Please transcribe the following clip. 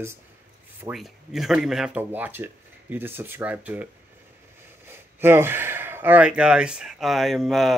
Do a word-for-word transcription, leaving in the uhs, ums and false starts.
Free. You don't even have to watch it. You just subscribe to it. So, all right, guys, I am. Uh,